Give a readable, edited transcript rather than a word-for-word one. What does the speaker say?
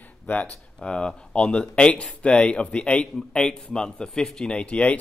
That on the 8th day of the eighth month of 1588,